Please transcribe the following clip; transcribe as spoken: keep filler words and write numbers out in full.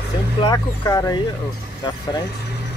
Sem placa o cara aí, ó, da frente.